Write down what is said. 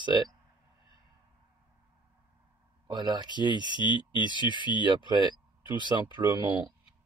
Voilà, qui est ici. Il suffit après tout simplement.